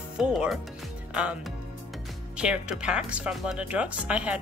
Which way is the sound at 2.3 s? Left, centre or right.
Centre.